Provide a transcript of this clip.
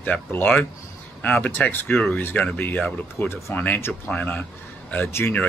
That below. But TaxGuru is going to be able to put a financial planner, a junior